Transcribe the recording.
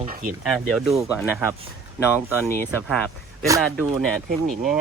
กินอ่ะเดี๋ยวดูก่อนนะครับ น้องตอนนี้สภาพ เวลาดูเนี่ยเทคนิคง่าย